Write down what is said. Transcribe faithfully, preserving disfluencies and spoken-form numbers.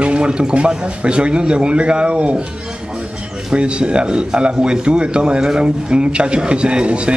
Muerto en combate. Pues hoy nos dejó un legado pues, a, a la juventud. De todas maneras era un, un muchacho que se, se